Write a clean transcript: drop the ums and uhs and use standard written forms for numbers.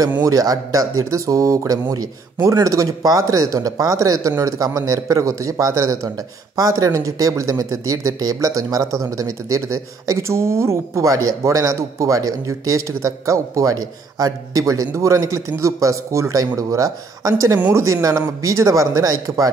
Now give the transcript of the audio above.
ಮೂರಿ ಅಡ್ಡ ದಿಡ್ದು ಸೋಕುಡೆ ಮೂರಿ ಮೂರು ನಡ್ದು ಕೊಂಚ ಪಾತ್ರೆ ದೆತ್ತೊಂಡೆ. ಪಾತ್ರೆ ದೆತ್ತೊಂಡೆ ನೋಡಿದಕ್ಕೆ ಅಮ್ಮ ನೆರ್ಪೆರ ಗೊತ್ತುಜಿ. ಪಾತ್ರೆ ದೆತ್ತೊಂಡೆ. ಪಾತ್ರೆ ಒಂಜಿ ಟೇಬಲ್ ದ ಮಿತ್ತ ದೀಡ್ದು, ಟೇಬಲ್ ಒಂಜಿ ಮರತ ತೊಂಡದ ಮಿತ್ತ ದೀಡ್ದು ಐಕ್ ಚೂರು ಉಪ್ಪು ಬಾಡಿಯ, ಬೋಡೆನಾದು ಉಪ್ಪು ಬಾಡಿಯ, ಒಂಜಿ ಟೇಸ್ಟ್ಗೆ ತಕ್ಕ ಉಪ್ಪು ಬಾಡಿಯ. ಅಡ್ಡಿಪೊಳಿ ಇಂದು ಪೂರ ನಿಕ್ಲು ತಿಂದುಪ್ಪ ಸ್ಕೂಲ್ ಟೈಮ್ ಪೂರ. ಅಂಚನೆ 3 ದಿನ ನಮ್ಮ ಬೀಜದ ಬರಂದನ ಐಕ್ ಪಾಡಿ.